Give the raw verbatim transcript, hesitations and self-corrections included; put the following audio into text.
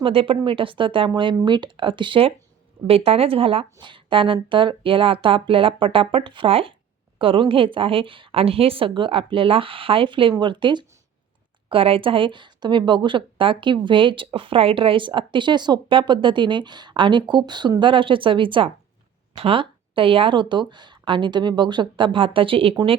मध्ये पण मीठ असतं, त्यामुळे मीठ अतिशय बेतानेच घाला. त्यानंतर याला आता आपल्याला पटापट फ्राय करून घ्यायचं आहे आणि हे सगळं आपल्याला हाय फ्लेमवरतीच करायचं आहे. तुम्ही बघू शकता की veg fried rice अतिशय सोप्या पद्धतीने आणि खूप सुंदर अशा चवीचा हा तयार होतो. आणि तुम्ही बघू शकता भाताची एकूण एक.